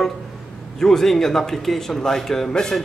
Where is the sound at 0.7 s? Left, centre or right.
Centre.